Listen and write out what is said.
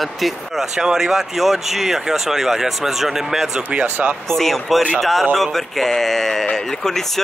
Allora, siamo arrivati oggi, a che ora siamo arrivati? Verso mezzogiorno e mezzo qui a Sapporo. Sì, un po' in ritardo perché le condizioni